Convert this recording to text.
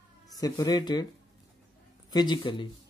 Separated physically.